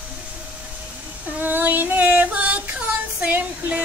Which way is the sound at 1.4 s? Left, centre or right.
Right.